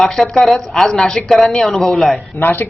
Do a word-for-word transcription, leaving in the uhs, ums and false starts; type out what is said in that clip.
साक्षात्कारच आज नाशिककरांनी अनुभवला आहे. नाशिक.